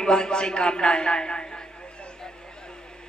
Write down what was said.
बात से कामना है।